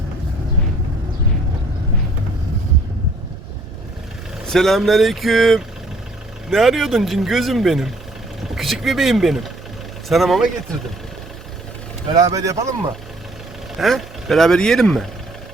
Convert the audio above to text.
Selamünaleyküm. Ne arıyordun cin gözüm benim? Küçük bebeğim benim. Sana mama getirdim. Beraber yapalım mı? He? Beraber yiyelim mi?